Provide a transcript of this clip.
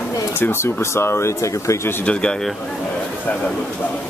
Team Superstar, already taking pictures. She just got here.